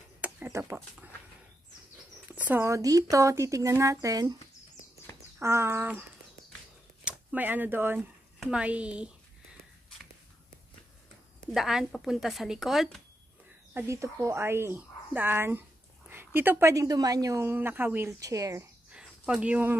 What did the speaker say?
Ito po. So, dito, titignan natin. May ano doon, may daan papunta sa likod. At dito po ay daan. Dito pwedeng dumaan yung naka-wheelchair. Pag yung